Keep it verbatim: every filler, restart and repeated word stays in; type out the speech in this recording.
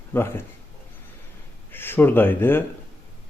Bakın. Şuradaydı.